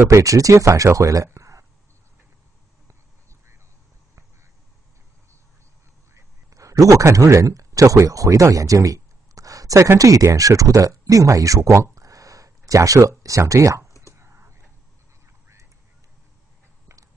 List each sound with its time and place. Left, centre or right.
0.1 s speech: right
6.1 s a sound: right
9.9 s speech: right
14.1 s whispering: right